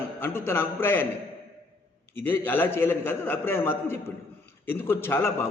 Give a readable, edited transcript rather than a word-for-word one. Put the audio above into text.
అంటూ తన అభిప్రాయాన్ని, ఇదే అలా చేయాలని కాదు, అభిప్రాయం మాత్రం చెప్పిండు. ఎందుకో చాలా బాగుంది.